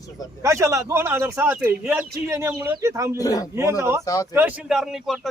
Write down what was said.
कशाला 2006 यांची येण्यामुळे ते थांबलेले. हे जेव्हा तहसीलदारांनी कोर्टात.